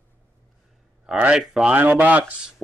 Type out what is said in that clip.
All right, final box.